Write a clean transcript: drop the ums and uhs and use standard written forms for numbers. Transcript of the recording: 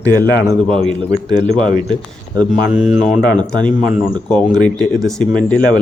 വെട്ടുകല്ലാണ് ഇത് പാവിയുള്ളത്. വെട്ടുകല്ല് പാവിയിട്ട് അത് മണ്ണുകൊണ്ടാണ്, തനി മണ്ണുകൊണ്ട് കോൺക്രീറ്റ് ഇത് സിമെൻറ്റ്.